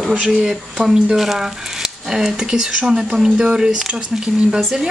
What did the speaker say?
Użyję pomidora, takie suszone pomidory z czosnkiem i bazylią.